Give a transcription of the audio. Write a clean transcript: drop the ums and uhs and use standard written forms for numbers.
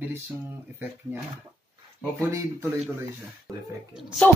Bilis yung effect niya. Hopefully, tuloy-tuloy siya. Effect yan. So,